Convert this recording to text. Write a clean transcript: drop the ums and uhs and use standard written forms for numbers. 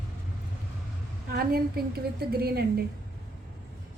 Onion pink with green అండి.